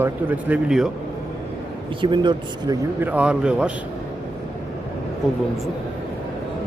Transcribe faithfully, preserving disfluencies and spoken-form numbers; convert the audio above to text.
Olarak da üretilebiliyor. iki bin dört yüz kilo gibi bir ağırlığı var Bulldog'umuzun.